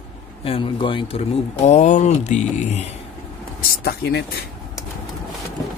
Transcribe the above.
And we're going to remove all the stuck in it.